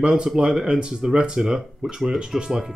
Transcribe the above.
The amount of light that enters the retina, which works just like a